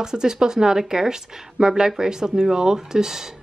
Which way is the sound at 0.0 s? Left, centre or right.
Right.